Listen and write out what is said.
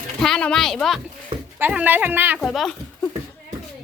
หาหน่อไม้บ่ ไปทางใด ทางหน้าข่อยบ่?